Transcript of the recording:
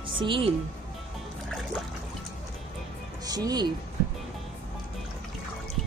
Seal, sheep.